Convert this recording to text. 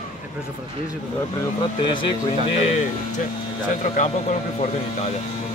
Hai preso Frattesi? Hai preso Frattesi, quindi centrocampo è quello più forte in Italia.